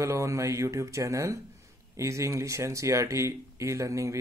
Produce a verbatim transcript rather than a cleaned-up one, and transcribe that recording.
On my YouTube channel Easy English N C E R T E-Learning.